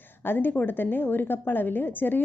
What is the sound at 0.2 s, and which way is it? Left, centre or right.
A woman's voice, left.